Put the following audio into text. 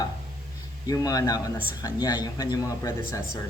Yung mga nauna sa kanya, yung kanyang mga predecessors.